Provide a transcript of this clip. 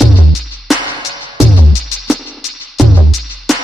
(no speech)